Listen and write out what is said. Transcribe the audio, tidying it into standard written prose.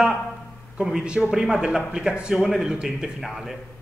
Come vi dicevo prima, dell'applicazione dell'utente finale.